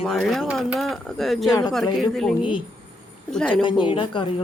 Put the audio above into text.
മഴ വന്നാൽ ചെന്ന് പറക്കിയെടുത്തില്ലെങ്കിൽ എല്ലാവരും പോകും. കറികൾ.